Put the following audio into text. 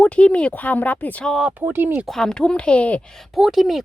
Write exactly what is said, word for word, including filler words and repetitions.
ผู้ที่มีความรับผิดชอบ ผู้ที่มีความทุ่มเท ผู้ที่มี